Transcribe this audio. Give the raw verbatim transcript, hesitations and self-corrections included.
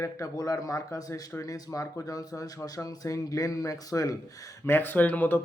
একটা bowler Marcus Stoinis, Marco Jansen, Shashank Singh, Glenn Maxwell, ম্যাক্সওয়েলের মতো।